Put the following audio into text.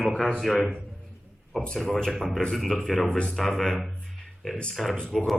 Okazję obserwować, jak pan prezydent otwierał wystawę Skarb z Głogowa.